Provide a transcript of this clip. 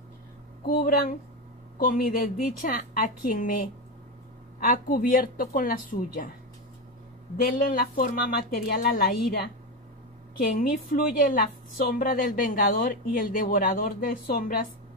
Cubran con mi desdicha a quien me ha cubierto con la suya. Denle la forma material a la ira, que en mí fluye la sombra del vengador y el devorador de sombras.